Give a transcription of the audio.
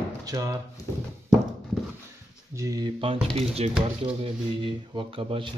4 जी, 5 piece Jaguar के हो गए। अभी ये वक्त का।